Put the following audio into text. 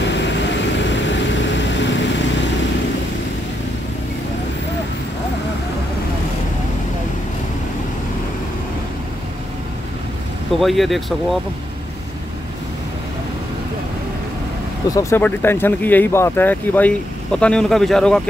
तो भाई ये देख सको आप। तो सबसे बड़ी टेंशन की यही बात है कि भाई पता नहीं उनका बेचारों का।